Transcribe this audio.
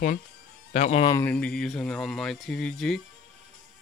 That one I'm going to be using on my TCG.